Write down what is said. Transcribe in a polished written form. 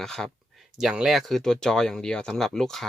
นะครับ อย่างแรกคือตัวจออย่างเดียวสำหรับลูกค้า